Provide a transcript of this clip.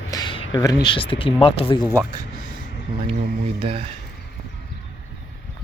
Верніше, такий матовий лак на ньому йде.